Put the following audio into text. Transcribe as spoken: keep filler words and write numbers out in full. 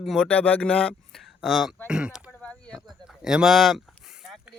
મોટા ભાગના અ, એમાં.